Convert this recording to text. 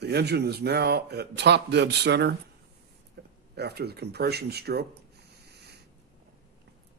The engine is now at top dead center after the compression stroke.